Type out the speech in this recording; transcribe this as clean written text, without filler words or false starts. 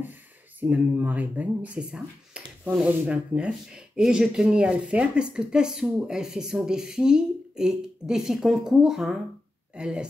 Si ma mémoire est bonne, oui, c'est ça. Vendredi 29. Et je tenais à le faire parce que Tassou, elle fait son défi, et défi concours, hein.